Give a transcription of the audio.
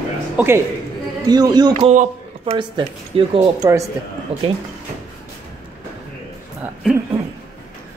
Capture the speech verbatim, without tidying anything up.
Okay, you you go up first. You go up first. Okay. 아.